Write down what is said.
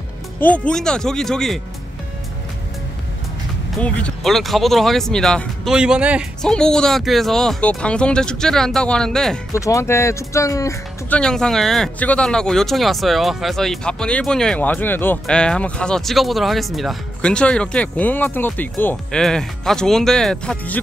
오, 보인다. 저기 저기. 오, 미쳐. 얼른 가보도록 하겠습니다. 또 이번에 성보고등학교에서 또 방송제 축제를 한다고 하는데 또 저한테 축전 영상을 찍어달라고 요청이 왔어요. 그래서 이 바쁜 일본 여행 와중에도 한번 가서 찍어보도록 하겠습니다. 근처에 이렇게 공원 같은 것도 있고 다 좋은데 다 뒤질.